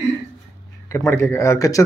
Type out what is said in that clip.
Cut ಮಾಡಿ cake ಕಚ್ಚ.